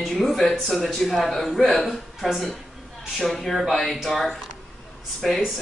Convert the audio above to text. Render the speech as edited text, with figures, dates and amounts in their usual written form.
You move it so that you have a rib present, shown here by a dark space.